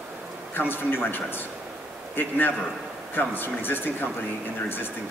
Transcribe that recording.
Comes from new entrants. It never comes from an existing company in their existing